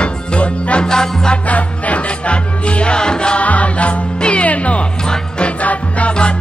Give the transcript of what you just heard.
පොත්පතත් කටත් තැනටත් ලියා දාලා තියෙනවා. මත්තටත් තවත්.